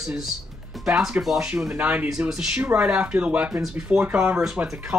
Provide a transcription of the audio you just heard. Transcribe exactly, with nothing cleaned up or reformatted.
Basketball shoe in the nineties. It was the shoe right after the Weapons, before Converse went to